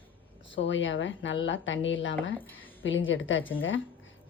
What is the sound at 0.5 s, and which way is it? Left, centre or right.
A woman's voice, left.